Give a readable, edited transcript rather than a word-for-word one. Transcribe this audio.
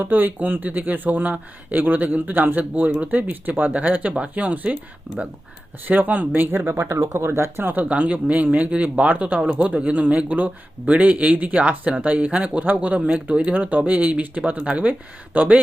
এই কুন্তি থেকে সোহনা এগুলোতে কিন্তু জামশেদপুর এগুলোতে বৃষ্টিপাত দেখা যাচ্ছে। বাকি অংশে সেরকম মেঘের ব্যাপারটা লক্ষ্য করা যাচ্ছে না, অর্থাৎ গাঙ্গেয় মেঘ যদি বাড়তো তাহলে হতো, কিন্তু মেঘগুলো বেড়ে এই দিকে আসছে না। তাই এখানে কোথাও কোথাও মেঘ তৈরি হলে তবে এই বৃষ্টিপাত থাকবে। তবে।